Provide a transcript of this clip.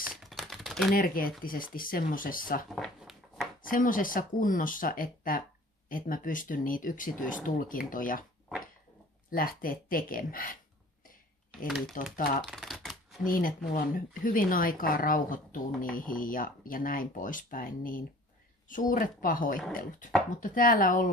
Energeettisesti semmosessa kunnossa, että mä pystyn niitä yksityistulkintoja lähteä tekemään. Eli niin, että mulla on hyvin aikaa rauhoittua niihin ja näin poispäin, niin suuret pahoittelut. Mutta täällä ollaan.